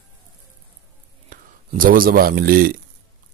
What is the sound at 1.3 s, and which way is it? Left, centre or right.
Speech, right.